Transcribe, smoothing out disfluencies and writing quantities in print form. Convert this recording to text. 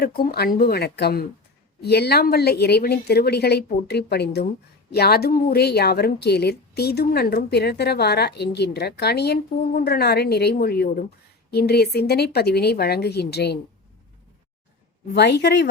அனைவருக்கும் அன்பு வணக்கம். எல்லாம் வல்ல இறைவனின் திருவடிகளை போற்றி பணிந்தும், யாதும் ஊரே யாவரும் கேளிர், தீதும் நன்றும் பிறர் தர வாரா என்கின்ற கணியன் பூங்குன்றனாரின் நிறைமொழியோடும் இன்றைய சிந்தனை பதிவினை வழங்குகின்றேன். வைகறை.